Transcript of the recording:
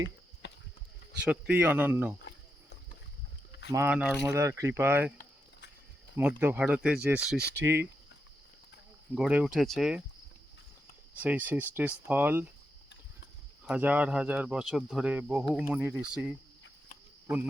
সত্যিই অনন্য। মা নর্মদার কৃপায় মধ্য ভারতে যে সৃষ্টি গড়ে উঠেছে, সেই সৃষ্টিস্থল হাজার হাজার বছর ধরে বহু মুনি ঋষি পুণ্য।